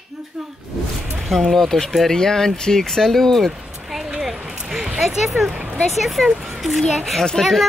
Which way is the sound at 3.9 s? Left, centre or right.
Centre.